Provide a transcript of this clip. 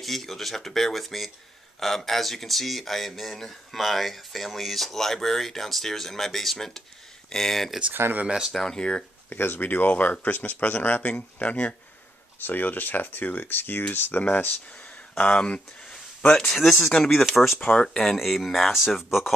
You'll just have to bear with me. As you can see, I am in my family's library downstairs in my basement, and it's kind of a mess down here because we do all of our Christmas present wrapping down here. So you'll just have to excuse the mess. But this is going to be the first part in a massive book haul.